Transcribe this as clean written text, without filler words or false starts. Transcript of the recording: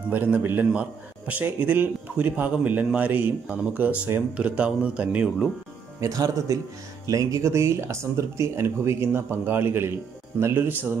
വരുന്ന വില്ലന്മാർ. പക്ഷേ ഇതിൽ ഭൂരിഭാഗം വില്ലന്മാരെയും നമുക്ക് സ്വയം തുരത്താവുന്നത് തന്നെയുള്ളൂ. യഥാർത്ഥത്തിൽ ലൈംഗികതയിൽ അസംതൃപ്തി അനുഭവിക്കുന്ന പങ്കാളികളിൽ നല്ലൊരു ശതമാനം.